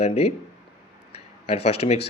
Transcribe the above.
అండి. And first మీకు.